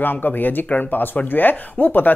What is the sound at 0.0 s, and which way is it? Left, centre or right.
Speech, left.